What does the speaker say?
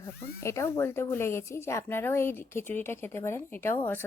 থাকুন। এটাও বলতে ভুলে গেছি যে আপনারাও এই খিচুড়িটা খেতে পারেন, এটাও।